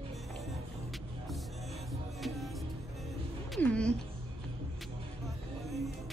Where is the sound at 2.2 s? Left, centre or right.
Centre.